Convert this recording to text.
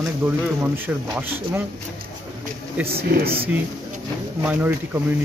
অনেক দরিদ্র মানুষের বাস এবং SC minority community.